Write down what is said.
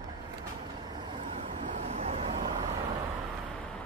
(no speech)